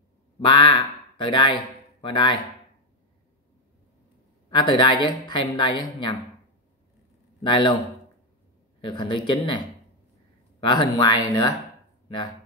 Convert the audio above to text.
3 từ đây qua đây. À, từ đây chứ, thêm đây chứ, nhầm. Đây luôn. Được hình thứ 9 này. Và hình ngoài này nữa. Nè.